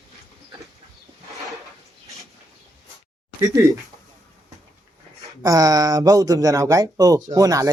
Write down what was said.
किती? भाऊ, तुमचं नाव काय? हो, फोन आलाय.